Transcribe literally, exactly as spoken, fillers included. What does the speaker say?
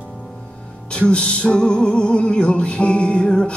Too soon you'll hear.